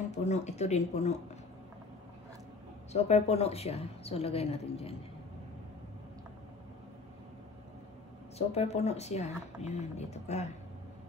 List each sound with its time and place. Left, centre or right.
0.1 s speech: centre
2.9 s a woman's voice: centre
8.4 s speech: centre